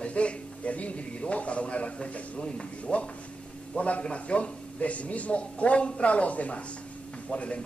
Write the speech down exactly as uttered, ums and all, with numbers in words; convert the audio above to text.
De el individuo, cada una de las flechas es un individuo, por la afirmación de sí mismo contra los demás y por el